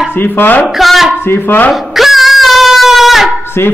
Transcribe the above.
C for car. C for car. C.